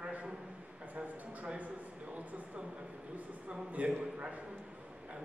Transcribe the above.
Regression. It has two traces, the old system and the new system with the regression. And